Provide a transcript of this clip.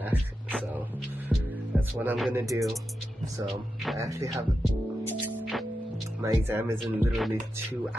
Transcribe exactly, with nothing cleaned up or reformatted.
So that's what I'm gonna do. So I actually have my exam is in literally two.